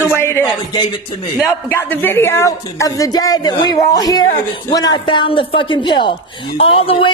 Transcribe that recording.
The way it is. Probably gave it to me. Nope, got the video of the day that we were all here when I found the fucking pill. All the